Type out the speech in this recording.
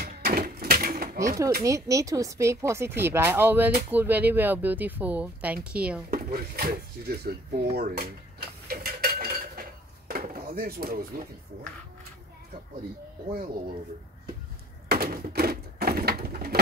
Need to speak positive, right? Oh, very good, very well, beautiful. Thank you. What did she say? She just said boring. Oh, there's what I was looking for. It's got bloody oil all over it.